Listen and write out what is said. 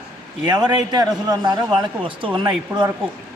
ఎవరైతే అర్హులు ఉన్నారో వాళ్ళకి వస్తూ ఉన్నాయి ఇప్పటి వరకు.